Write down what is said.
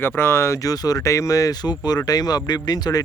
அதுக்கப்புறம் ஜூஸ் ஒரு time, soup ஒரு டைம், அப்படி இப்படின்னு சொல்லிட்டு.